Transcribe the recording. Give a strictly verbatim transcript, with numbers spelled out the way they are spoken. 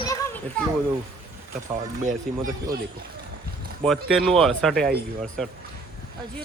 એટલું બધું તફાવત. બ્યાસીમાં તો કેવો દેખો, બોતેરનું અડસઠ આવી ગયું, અડસઠ. હજી.